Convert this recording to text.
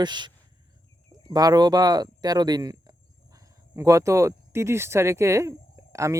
12 বা 13 দিন। গত 30 তারিখে আমি।